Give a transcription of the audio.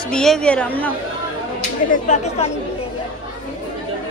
Behavior, Amna. This is Pakistani behavior.